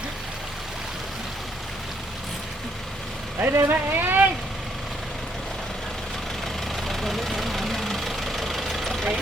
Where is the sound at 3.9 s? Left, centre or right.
Right.